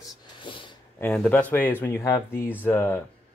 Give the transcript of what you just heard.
And the best way is when you have these.